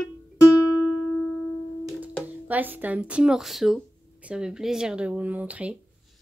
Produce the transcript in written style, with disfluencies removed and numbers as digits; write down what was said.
Ouais, c'est un petit morceau. Ça fait plaisir de vous le montrer.